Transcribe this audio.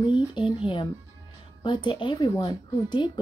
Believe in him. But to everyone who did